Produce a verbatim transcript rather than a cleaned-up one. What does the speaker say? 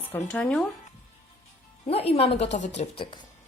Skończeniu. No i mamy gotowy tryptyk.